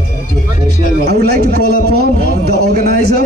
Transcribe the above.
I would like to call upon the organizer.